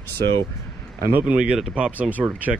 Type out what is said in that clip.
So I'm hoping we get it to pop some sort of check.